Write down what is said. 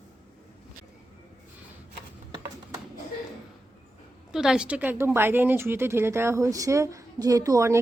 তো রাইসটাকে একদম বাইরে এনে ঝুড়িতে ঢেলে দেওয়া হয়েছে, যেহেতু অনেক।